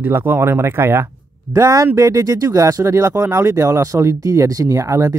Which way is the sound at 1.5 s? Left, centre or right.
Right.